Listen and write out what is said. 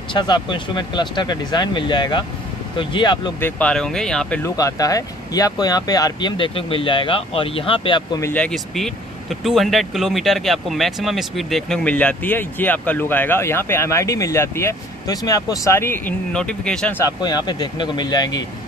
अच्छा सा आपको इंस्ट्रूमेंट क्लस्टर का डिज़ाइन मिल जाएगा। तो ये आप लोग देख पा रहे होंगे, यहाँ पे लुक आता है। ये आपको यहाँ पे RPM देखने को मिल जाएगा और यहाँ पे आपको मिल जाएगी स्पीड। तो 200 किलोमीटर के आपको मैक्सिमम स्पीड देखने को मिल जाती है। ये आपका लुक आएगा। यहाँ पे MID मिल जाती है, तो इसमें आपको सारी नोटिफिकेशंस आपको यहाँ पे देखने को मिल जाएंगी।